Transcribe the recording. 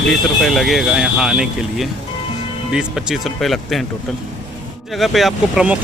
20 रुपये लगेगा यहाँ आने के लिए, 20-25 रुपये लगते हैं टोटल। जगह पे आपको प्रमुख।